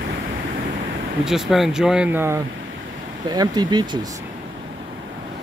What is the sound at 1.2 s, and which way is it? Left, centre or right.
Speech, centre.